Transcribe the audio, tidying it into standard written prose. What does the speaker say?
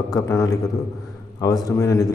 పక్కా ప్రణాళికతో అవసరమైన నిధులు.